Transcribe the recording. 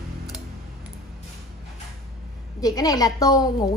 Chị cái này là tô ngũ.